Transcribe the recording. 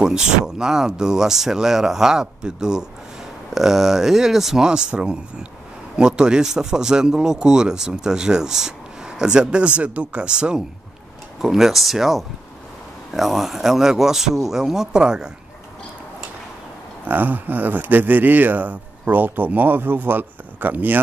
Ar-condicionado, acelera rápido. E eles mostram motorista fazendo loucuras muitas vezes. Quer dizer, a deseducação comercial é um negócio, é uma praga. Deveria, para o automóvel, caminhão.